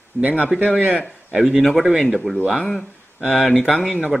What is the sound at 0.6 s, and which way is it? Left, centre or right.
Speech, right.